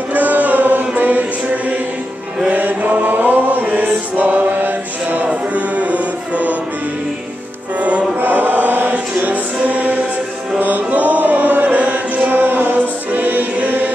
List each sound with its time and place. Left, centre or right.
0.1 s mantra: right
2.5 s chant: right
5.3 s music: right
8.2 s chant: right
8.9 s music: right